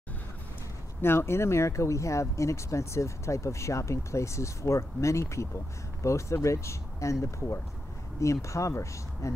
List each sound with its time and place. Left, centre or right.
1.0 s speech: left